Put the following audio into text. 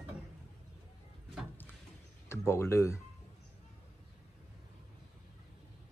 ដំបូលលើ។